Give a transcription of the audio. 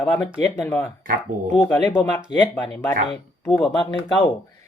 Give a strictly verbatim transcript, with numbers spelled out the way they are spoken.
ว่ามันเจ็ดแม่นบ่ ครับปู ปูก็เลยบ่มักเจ็ดบาดนี้บาดนี้ปูบ่มักหนึ่งเก้า